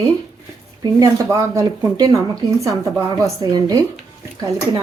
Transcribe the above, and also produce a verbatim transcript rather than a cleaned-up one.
పిండి ఎంత బాగా కలుపుకుంటే నమకీన్స్ అంత బాగా వస్తాయండి. కలిపిన.